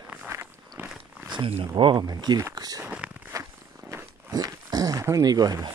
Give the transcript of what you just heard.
See on nagu aamen kirikus. On nii kohe.